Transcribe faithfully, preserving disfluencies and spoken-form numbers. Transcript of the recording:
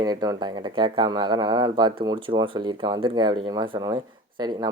வந்துட்டான் என்கிட்ட கேட்காம, அதான் நல்ல நாள் பார்த்து முடிச்சிருவோம்னு சொல்லியிருக்கேன், வந்துருங்க அப்படிங்கிற மாதிரி சொன்னோன்னே சரி நான்.